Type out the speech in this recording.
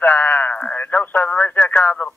لەو سەردەمەی کە.